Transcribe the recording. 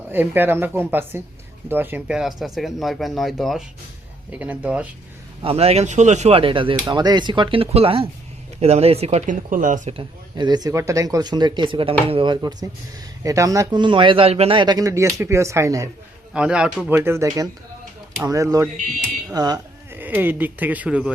Ampere আমরা কম পাচ্ছি, 10 ampere, আস্তে আস্তে 9.9, 10, এখানে 10। আমরা এখানে 1600 ওয়াট। এটা যেহেতু আমাদের এসি কট কিন্তু খোলা, হ্যাঁ, এটা আমাদের এসি কট কিন্তু খোলা আছে। এটা এই এসি কটটা দেখেন কত সুন্দর একটি এসি কট আমরা এখানে ব্যবহার করছি। এটা আপনার কোনো নয়েজ আসবে না। এটা কিন্তু DSP pure sine. আমাদের আউটপুট ভোল্টেজ দেখেন, আমরা লোড এই দিক থেকে শুরু করি।